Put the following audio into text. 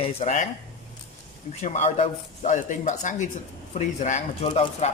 សារ៉ាងគឺខ្ញុំឲ្យទៅឲ្យតែទិញវ៉ាក់សាំងគឺ free សារ៉ាងមកជុលទៅស្រាប់។